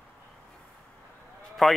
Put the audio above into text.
Probably.